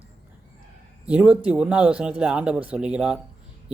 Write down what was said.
21வது வசனத்தில் ஆண்டவர் சொல்லுகிறார்.